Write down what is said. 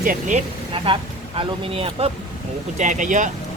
7 ลิตรนะครับอลูมิเนียมปุ๊บโหกุญแจก็เยอะ